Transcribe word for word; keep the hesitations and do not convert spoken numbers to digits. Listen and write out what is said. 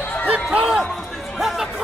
Keep going!